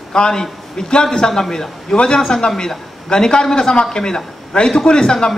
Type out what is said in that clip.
కానీ విద్యార్థి సంఘం మీద, యువజన సంఘం మీద, గని కార్మిక సమాఖ్య మీద, రైతు కూలీ సంఘం.